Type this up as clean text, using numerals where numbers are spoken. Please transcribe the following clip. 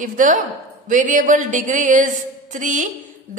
If the variable degree is 3,